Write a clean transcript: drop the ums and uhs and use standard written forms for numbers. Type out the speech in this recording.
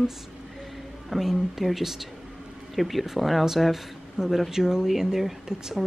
I mean, they're beautiful. And I also have a little bit of jewelry in there that's already.